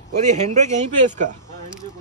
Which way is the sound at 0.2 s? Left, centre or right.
Right.